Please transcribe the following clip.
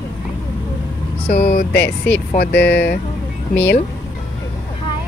So that's it for the meal.